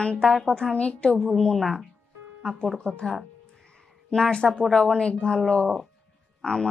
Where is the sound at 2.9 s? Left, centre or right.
Centre.